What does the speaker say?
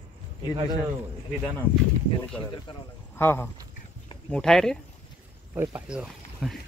एखादं हे द्या ना, गोल करायला. हा, मोठा आहे रे. अरे पाहिजे.